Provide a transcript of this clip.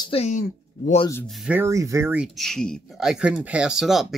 This thing was very, very cheap. I couldn't pass it up.